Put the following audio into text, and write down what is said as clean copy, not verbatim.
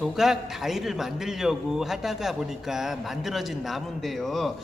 조각 다이를 만들려고 하다가 보니까 만들어진 나무인데요.